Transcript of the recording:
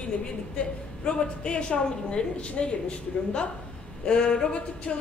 Ile birlikte robotik de yaşam bilimlerinin içine girmiş durumda. Robotik